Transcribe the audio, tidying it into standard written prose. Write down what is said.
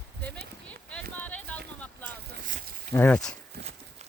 Demek ki her mağaraya dalmamak lazım. Evet.